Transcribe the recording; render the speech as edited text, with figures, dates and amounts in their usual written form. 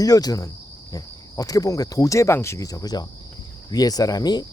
빌려주는, 어떻게 보면 도제 방식이죠. 그죠? 위에 사람이.